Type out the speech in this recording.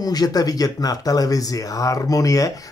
Můžete vidět na televizi Harmonie.